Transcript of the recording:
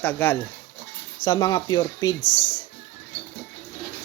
Tagal sa mga pure feeds.